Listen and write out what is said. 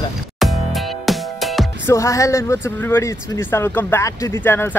So hi, hello and what's up everybody, it's me Nissan, welcome back to the channel.